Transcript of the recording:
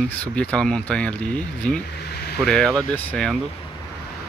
Subi aquela montanha ali, vim por ela descendo.